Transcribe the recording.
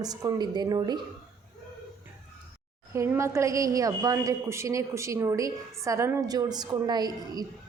ಜೋಡಿಸ್ಕೊಂಡಿದ್ದೆ ನೋಡಿ. ಹೆಣ್ಮಕ್ಳಿಗೆ ಈ ಹಬ್ಬ ಅಂದರೆ ಖುಷಿನೇ ಖುಷಿ ನೋಡಿ. ಸರನು ಜೋಡಿಸ್ಕೊಂಡ.